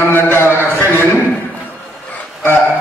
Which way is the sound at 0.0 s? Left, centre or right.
Left.